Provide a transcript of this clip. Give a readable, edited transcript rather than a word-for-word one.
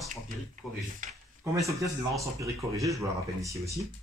Empirique corrigée. Comment est-ce obtient cette variance empirique corrigée? Je vous la rappelle ici aussi.